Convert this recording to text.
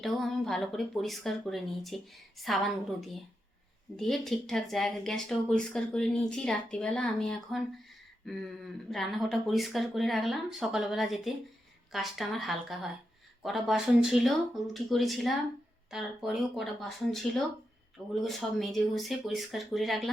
এটাও আমি ভালো করে পরিষ্কার করে নিয়েছি সাবান গুঁড়ো দিয়ে দিয়ে ঠিকঠাক জায়গা গ্যাসটাও পরিষ্কার করে নিয়েছি। রাত্রিবেলা আমি এখন রান্নাঘরটা পরিষ্কার করে রাখলাম, সকালবেলা যেতে কাজটা আমার হালকা হয়। কটা বাসন ছিল, রুটি করেছিলাম, তারপরেও কটা বাসন ছিল, ওগুলোকে সব মেজে ঘষে পরিষ্কার করে রাখলাম।